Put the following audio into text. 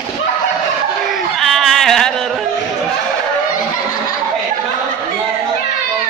Ai, aduh.